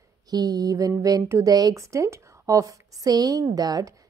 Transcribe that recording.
He even went to the extent of saying that